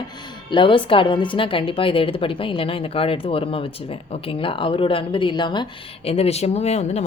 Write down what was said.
Lovers card வந்துச்சுன்னா கண்டிப்பாக இதை எடுத்து படிப்பேன். இல்லைனா இந்த கார்டை எடுத்து ஓரமாக வச்சுருவேன். ஓகேங்களா? அவரோட அனுமதி இல்லாமல் எந்த விஷயமுமே வந்து நம்ம.